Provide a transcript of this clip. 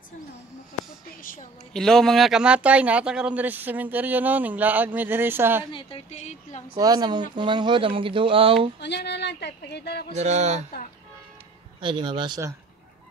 Sana, mapuputi siya. White. Hello mga kamatay, naata karon diri sa sementeryo no, ning laag mi diri sa Kani, 38 lang. Kuan among manghod, among giduaw. Unya na lang tayo, pakita ko sa Dara. bata. Ay, di mabasa.